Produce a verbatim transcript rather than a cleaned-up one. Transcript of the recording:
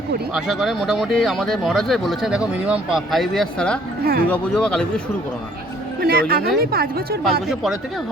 করি। আশা করে মোটামুটি আমাদের মহারাজরাই বলেছেন, দেখো minimum five years ছাড়া হ্যাঁ। দুর্গাপুজো বা কালী পুজো শুরু করো না। মানে তো ওই জন্যে আগামী পাঁচ বছর বাদে। পাঁচ বছর পরে থেকে।